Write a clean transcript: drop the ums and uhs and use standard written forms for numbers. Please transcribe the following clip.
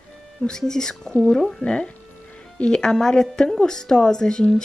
Um cinza escuro, né? E a malha é tão gostosa, gente.